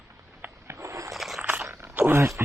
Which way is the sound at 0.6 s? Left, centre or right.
Right.